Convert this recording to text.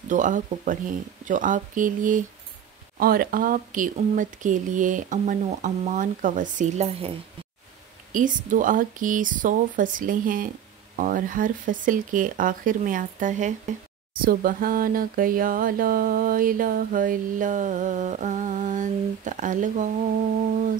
दुआ को पढ़ें जो आपके लिए और आपकी उम्मत के लिए अमन व अमान का वसीला है। इस दुआ की 100 फ़सलें हैं और हर फ़सल के आखिर में आता है सुबहानक या ला इलाहा इल्ला अंत अल।